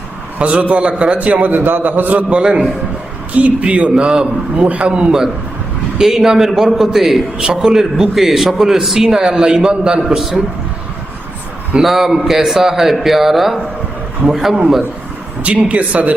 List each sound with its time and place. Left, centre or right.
0.3 s a man's voice: right
2.3 s a man's voice: right
6.0 s a man's voice: centre
7.3 s a man's voice: centre
10.0 s a man's voice: centre
11.8 s a man's voice: centre
15.4 s a man's voice: right